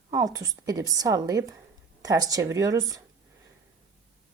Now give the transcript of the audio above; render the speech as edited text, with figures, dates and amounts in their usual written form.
Alt üst edip sallayıp ters çeviriyoruz.